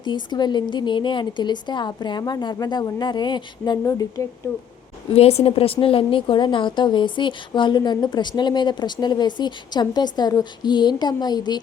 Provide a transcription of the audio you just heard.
తీసుకువెళ్ళింది నేనే అని తెలిస్తే ఆ ప్రేమ నర్మద ఉన్నారే నన్ను డిటెక్టివ్ వేసిన ప్రశ్నలన్నీ కూడా నాతో వేసి వాళ్ళు నన్ను ప్రశ్నల మీద ప్రశ్నలు వేసి చంపేస్తారు. ఏంటమ్మా ఇది?